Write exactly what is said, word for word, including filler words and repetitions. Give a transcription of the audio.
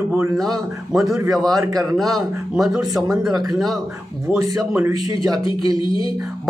बोलना, मधुर व्यवहार करना, मधुर संबंध रखना, वो सब मनुष्य जाति के लिए।